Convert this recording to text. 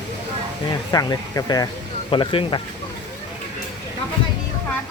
เนี่ยสั่งเลยกาแฟคนละครึ่งไป รับอะไรดีคะ